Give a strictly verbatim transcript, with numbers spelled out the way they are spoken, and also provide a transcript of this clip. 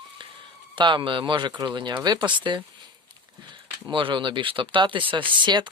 Там е, може кроленя випасти, може воно більш топтатися, сітка.